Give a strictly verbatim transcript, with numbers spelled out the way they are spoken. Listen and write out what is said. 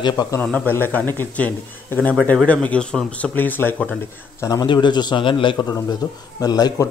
అలాగే పక్కన ఉన్న బెల్ ఐకాన్ని క్లిక్ చేయండి. ఇక నేను పెట్టే వీడియో మీకు యూస్ఫుల్ అనిపిస్తే ప్లీజ్ లైక్ కొట్టండి. చాలా మంది వీడియో చూస్తున్నాం కానీ లైక్ కొట్టడం లేదు. మీరు లైక్.